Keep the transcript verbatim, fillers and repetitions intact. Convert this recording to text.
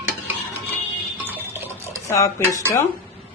ಸಾಕು ಇಷ್ಟು.